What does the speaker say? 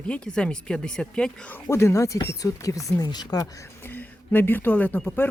Замість 55, 11% знижка. Набір туалетного паперу.